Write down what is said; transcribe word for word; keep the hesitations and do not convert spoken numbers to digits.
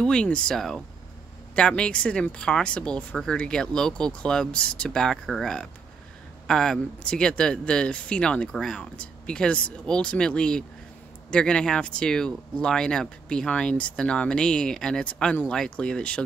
Doing so, that makes it impossible for her to get local clubs to back her up, um, to get the, the feet on the ground, because ultimately they're gonna have to line up behind the nominee, and it's unlikely that she'll